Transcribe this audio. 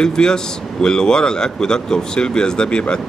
Sylvius، واللي ورا ال aqueduct of Sylvius ده بيبقى.